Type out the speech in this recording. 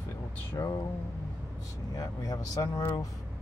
It will show. So yeah, we have a sunroof.